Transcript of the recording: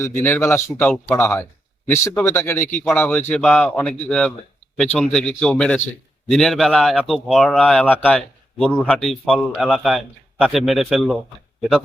দিনের বেলা shoot out করা হয়, নিশ্চিতভাবে তাকে রেকি করা হয়েছে বা অনেক পেছন থেকে কেউ মেরেছে। দিনের বেলা এত ভরা এলাকায়, গরুর হাটি ফল এলাকায় তাকে মেরে ফেললো, এটা।